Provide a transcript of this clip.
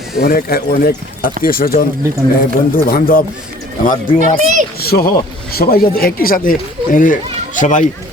অনেক অনেক আত্মীয় স্বজন, বন্ধু বান্ধব, আমার ভিউয়ার্স সহ সবাই যাতে একই সাথে সবাই।